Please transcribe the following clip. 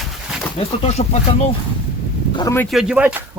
Вместо того, щоб пацанов кормить і одівати,